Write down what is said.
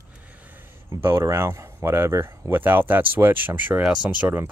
Boat around, whatever. Without that switch, I'm sure it has some sort of